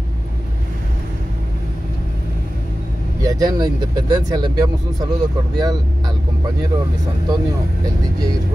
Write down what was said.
Y allá en la Independencia le enviamos un saludo cordial al compañero Luis Antonio, el DJ.